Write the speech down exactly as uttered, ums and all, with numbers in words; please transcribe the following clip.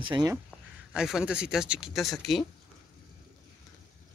Enseño. Hay fuentecitas chiquitas aquí.